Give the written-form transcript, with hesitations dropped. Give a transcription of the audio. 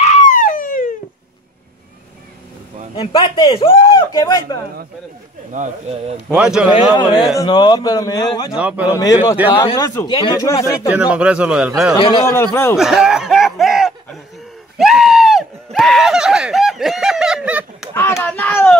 ¡Empates! ¡Qué vuelva! No, Guacho ganó, no, pero mire. No, pero mismo está. Tiene más grueso. Tiene más grueso lo de Alfredo. Tiene lo de Alfredo. ¡Ha ganado!